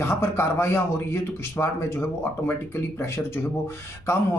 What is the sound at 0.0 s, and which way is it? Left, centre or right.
Speech, left.